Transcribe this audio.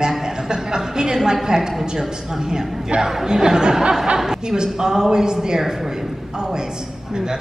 Back at him. He didn't like practical jokes on him. Yeah. You know that. He was always there for you, always. And that's